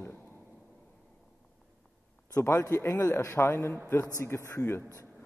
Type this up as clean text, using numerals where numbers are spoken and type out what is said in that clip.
Sobald die Engel erscheinen, wird sie geführt.